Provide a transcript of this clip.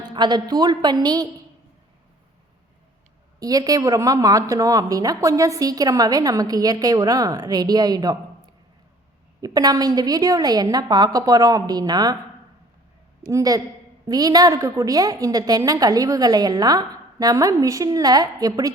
அதை தூள் பண்ணி இயற்கை உரமாக மாற்றணும் அப்படின்னா கொஞ்சம் சீக்கிரமாகவே நமக்கு இயற்கை உரம் ரெடி ஆகிடும். இப்போ நம்ம இந்த வீடியோவில் என்ன பார்க்க போகிறோம் அப்படின்னா, இந்த வீணாக இருக்கக்கூடிய இந்த தென்னங்கழிவுகளை எல்லாம் நம்ம மிஷினில் எப்படி